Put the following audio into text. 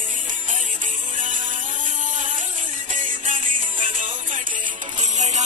హరి దేవుడా.